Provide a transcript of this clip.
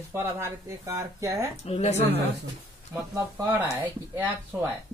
इस पर आधारित एक आर क्या है? रिलेशन है। मतलब कह रहा है कि एक्स वाई।